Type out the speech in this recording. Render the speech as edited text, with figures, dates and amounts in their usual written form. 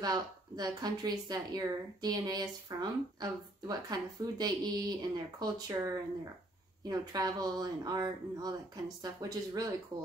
About the countries that your DNA is from, of what kind of food they eat and their culture and their, you know, travel and art and all that kind of stuff, which is really cool.